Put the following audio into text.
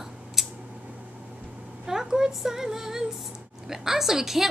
Awkward silence. Honestly, we can't